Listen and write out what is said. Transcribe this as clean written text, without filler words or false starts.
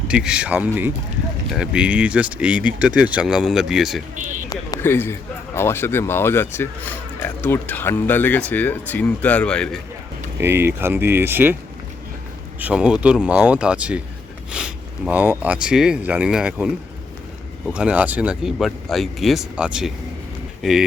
ঠিক সামনেই বেরিয়ে জাস্ট এই দিকটাতে চাঙ্গামুঙ্গা দিয়েছে। এই যে আমার সাথে মাও যাচ্ছে, এত ঠান্ডা লেগেছে চিন্তার বাইরে। এই এখান দিয়ে এসে সম্ভবত ওর মাও আছে, জানি না এখন ওখানে আছে নাকি, but I guess আছে।